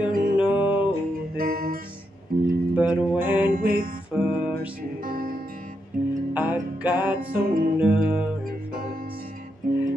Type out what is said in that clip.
You know this, but when we first met, I got so nervous.